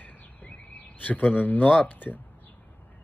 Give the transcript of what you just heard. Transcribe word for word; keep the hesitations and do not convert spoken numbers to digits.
Și până în noapte.